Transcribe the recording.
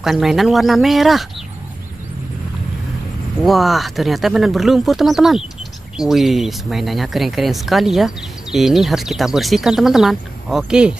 Mainan warna merah. Wah, ternyata mainan berlumpur teman-teman. Wih, mainannya keren-keren sekali ya. Ini harus kita bersihkan teman-teman. Oke,